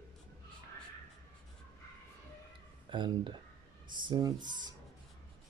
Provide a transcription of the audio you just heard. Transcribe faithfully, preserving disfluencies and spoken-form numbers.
And since.